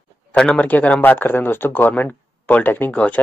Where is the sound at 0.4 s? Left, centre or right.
Centre.